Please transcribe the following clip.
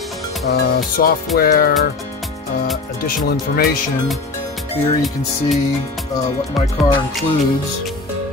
Software, additional information. Here you can see what my car includes.